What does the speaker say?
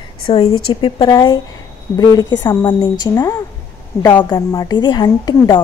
So ఇది చిప్పిప్పారై బ్రీడ్కి సంబంధించిన dog అన్నమాట. ఇది హంటింగ్ డాగ్.